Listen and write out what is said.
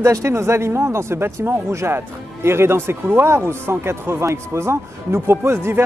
D'acheter nos aliments dans ce bâtiment rougeâtre. Errer dans ses couloirs où 180 exposants nous proposent divers